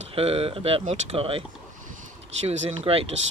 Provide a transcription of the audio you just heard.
Her about Mordecai, she was in great distress.